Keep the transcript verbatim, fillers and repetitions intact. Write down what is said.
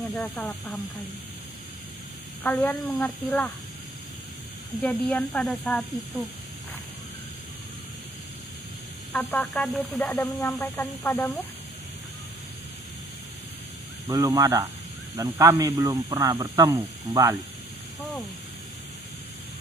Adalah salah paham kalian. Kalian mengertilah kejadian pada saat itu. Apakah dia tidak ada menyampaikan padamu? Belum ada, dan kami belum pernah bertemu kembali. Oh.